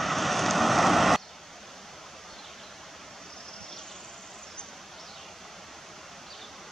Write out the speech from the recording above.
(no speech)